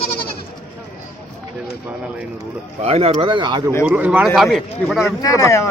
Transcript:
14,500 விடு. 16 ரூபா தாங்க. அது ஒரு வேணாம் சாமி, நீ கொண்டாட.